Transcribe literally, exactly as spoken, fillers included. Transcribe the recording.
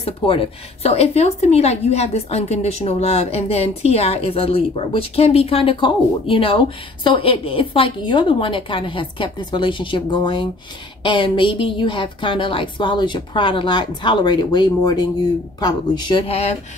Supportive. So it feels to me like you have this unconditional love, and then T I is a Libra, which can be kind of cold, you know? So it, it's like you're the one that kind of has kept this relationship going, and maybe you have kind of like swallowed your pride a lot and tolerated way more than you probably should have.